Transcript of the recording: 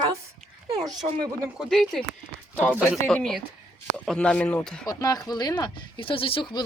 Ну, що ми будемо ходити, то безліміт. Одна минута. Одна хвилина, і хто за цю хвилину.